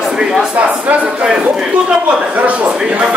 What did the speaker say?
Тут работай, хорошо.